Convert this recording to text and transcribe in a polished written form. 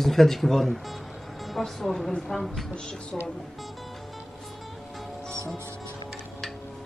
Sind fertig geworden. Baş sorgun, tam ışık sorgun. Soft.